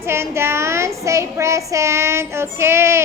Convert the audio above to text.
Attendance, say present. Okay.